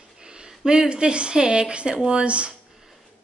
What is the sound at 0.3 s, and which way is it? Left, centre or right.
A woman's voice, right.